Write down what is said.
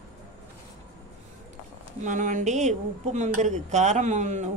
మనం అండి ఉప్పు ముందర కారం.